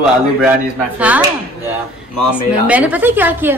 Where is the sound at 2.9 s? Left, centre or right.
Centre.